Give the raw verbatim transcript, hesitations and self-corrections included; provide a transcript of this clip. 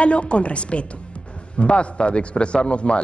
Con respeto. Basta de expresarnos mal.